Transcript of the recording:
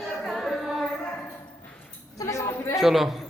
চলো।